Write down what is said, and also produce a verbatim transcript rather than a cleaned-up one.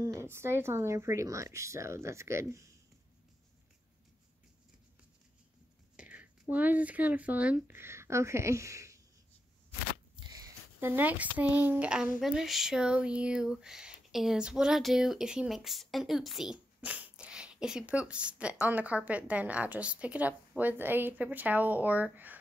It stays on there pretty much, so that's good. Why is this kind of fun? Okay. The next thing I'm gonna show you is what I do if he makes an oopsie. If he poops on the carpet, then I just pick it up with a paper towel or